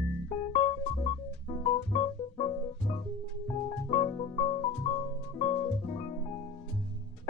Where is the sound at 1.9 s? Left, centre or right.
Centre.